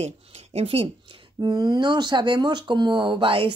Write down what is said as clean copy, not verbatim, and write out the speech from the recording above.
En fin, no sabemos cómo va.